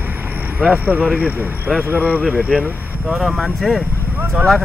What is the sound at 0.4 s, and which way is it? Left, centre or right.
Speech, right.